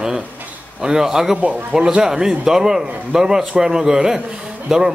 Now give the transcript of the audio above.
अनि अर्को पल्ट चाहिँ हामी दरबार स्क्वायरमा गएर दरबार।